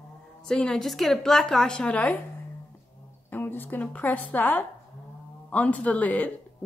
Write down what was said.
So, you know, just get a black eyeshadow and we're just going to press that onto the lid.